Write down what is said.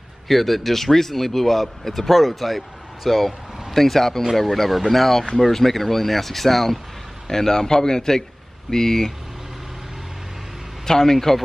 here that just recently blew up. It's a prototype, so things happen, whatever, whatever. But now the motor's making a really nasty sound, and I'm probably gonna take the timing cover.